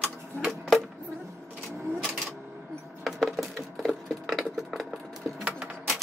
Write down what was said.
(no speech)